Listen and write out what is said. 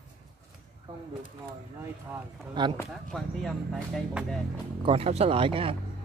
Không được ngồi nơi thờ tượng Anh. Bồ Tát Quan Thế Âm tại cây Bồ Đề. Còn tháp xá lợi nha.